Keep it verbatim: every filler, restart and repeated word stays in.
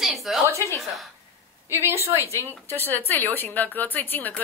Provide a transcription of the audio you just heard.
있어요? 더 최신 있어요. 玉斌说已经就是最流行的歌、最近的歌。